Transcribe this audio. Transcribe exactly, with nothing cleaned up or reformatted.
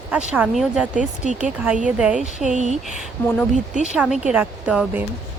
আর স্বামীও যাতে স্ত্রীকে খাইয়ে দেয় সেই মনোবৃত্তি স্বামীকে রাখতে হবে।